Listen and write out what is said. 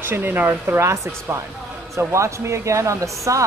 In our thoracic spine. So watch me again on the side.